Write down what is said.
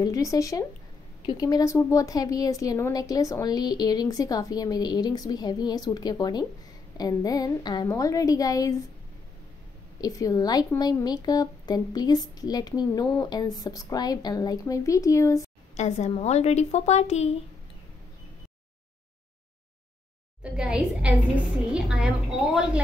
Jewellery session. क्योंकि मेरा suit बहुत हैवी है इसलिए no necklace, only earrings ही काफ़ी है। मेरे इयरिंग्स भी हैवी हैं सूट के according. And then I am all ready guys. If you like my makeup then please let me know and subscribe and like my videos as I'm all ready for party. So guys, as you see, I am all